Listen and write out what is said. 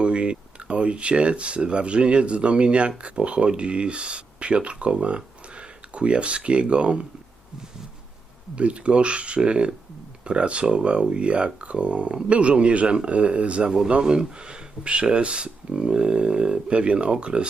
Mój ojciec, Wawrzyniec Dominiak, pochodzi z Piotrkowa Kujawskiego. W Bydgoszczy pracował był żołnierzem zawodowym przez pewien okres.